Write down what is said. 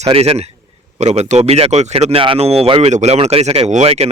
સારી છે ને? બરોબર. તો બીજા કોઈ ખેડૂતને આનું વાવ્યું હોય તો ભલામણ કરી શકાય, હોવાય કે?